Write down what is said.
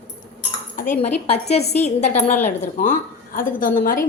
அதே மாதிரி பச்சரிசி இந்த டம்ளரில் எடுத்திருக்கோம். அதுக்கு தகுந்த மாதிரி.